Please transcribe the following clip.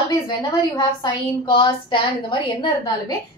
Always whenever you have sin, cos, tan இந்த மாதிரி என்ன இருந்தாலுமே.